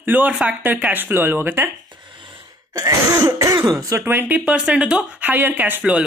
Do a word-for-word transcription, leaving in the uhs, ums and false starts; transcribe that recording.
Lower factor cash flow ಅಲ್ಲಿ ಹೋಗುತ್ತೆ. So twenty percent ಅದು higher cash flow ಅಲ್ಲಿ.